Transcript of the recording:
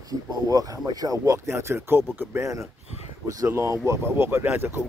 Keep on walking. I might try to walk down to the Copacabana, which is a long walk. If I walk down to the